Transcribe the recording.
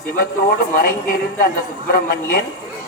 சிவத்தோடு மறைந்திருந்த அந்த சுப்பிரமணியன்.